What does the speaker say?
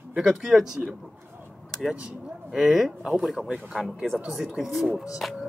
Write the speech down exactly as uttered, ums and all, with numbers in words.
Reka twiyakire, bro. Twiyakire. Eh. Ahubwo reka nkwereke akantu keza, tuzitwa imfubyi.